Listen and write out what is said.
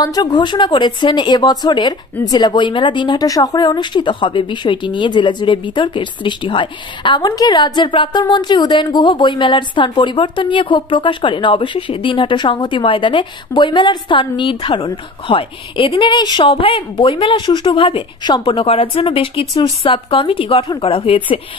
মন্ত্রক ঘোষণা করেছেন এবছরের জেলা বইমেলা দিনহাটা শহরে অনুষ্ঠিত হবে। বিষয়টি নিয়ে জেলা জুড়ে বিতর্কের সৃষ্টি হয়। এমনকি রাজ্যের প্রাক্তন মন্ত্রী উদয়ন গুহ বইমেলার স্থান পরিবর্তন নিয়ে ক্ষোভ প্রকাশ করেন। অবশেষে দিনহাটা সংহতি ময়দানে বইমেলার স্থান নির্ধারণ হয়। এদিনের এই সভায় বইমেলা সুষ্ঠুভাবে সম্পন্ন করার জন্য বেশ কিছু সাব কমিটি গঠন করা হয়েছে।